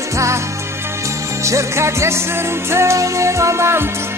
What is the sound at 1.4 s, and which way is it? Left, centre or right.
Music, right.